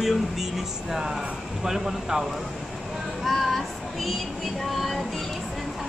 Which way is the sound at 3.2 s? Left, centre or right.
Centre.